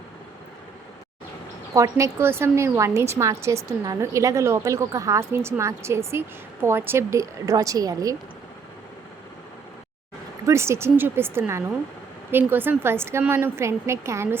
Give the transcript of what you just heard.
Pot neck కోసం నేను 1 inch mark చేస్తున్నాను. ఇలాగ లోపలికి ఒక half inch mark చేసి pot shape draw చేయాలి. ఇప్పుడు స్టిచ్చింగ్ చూపిస్తున్నాను. దీనికోసం ఫస్ట్గా మనం front neck canvas.